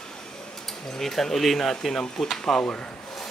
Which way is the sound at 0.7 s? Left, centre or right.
Centre.